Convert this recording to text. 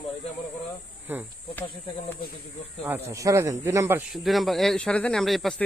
এটা মনে করো 85 থেকে 90 কেজি গোস্ত। আচ্ছা, সরে দেন, দুই নাম্বার সরে দেন, আমরা এই পাশ থেকে।